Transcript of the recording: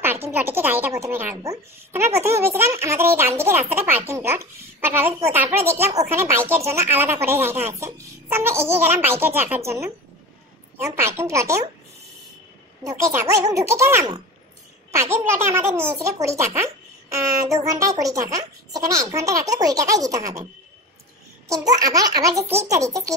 Parking প্লটে কি গাড়িটা প্রথমে রাখবো। আমরা প্রথমে ভেবেছিলাম আমাদের এই ডান দিকে রাস্তাটা parking plot, but তারপরে দেখলাম ওখানে বাইকের জন্য আলাদা করে জায়গা আছে। তো আমরা এগিয়ে গেলাম বাইকের রাখার জন্য এবং পার্কিং প্লটেও ঢুকে যাবো এবং ঢুকে গেলামও। পার্কিং প্লটে আমাদের নিয়েছিল 20 টাকা, 2 ঘন্টায় 20 টাকা, সেখানে 1 ঘন্টা রাখলে 20 টাকাই দিতে হবে। কিন্তু আবার যে স্লিপটা দিচ্ছে, স্লিপ।